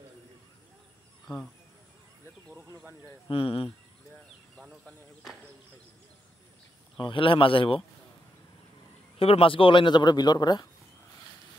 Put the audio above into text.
অঁ। বৰষুণৰ পানী যায়। বানৰ পানী আহিব, তেতিয়া। অঁ, সেইলাহে মাছ আহিব। সেইবোৰ মাছবোৰ ওলাই নাযাব বিলৰ পৰা।